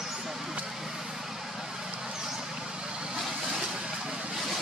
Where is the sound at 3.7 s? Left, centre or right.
Centre.